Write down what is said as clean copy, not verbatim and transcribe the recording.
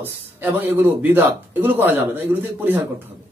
এবং এগুলো বিদাত, এগুলো করা যাবে না, এগুলো থেকে পরিহার করতে হবে।